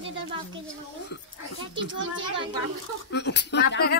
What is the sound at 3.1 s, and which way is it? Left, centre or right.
Speech, left.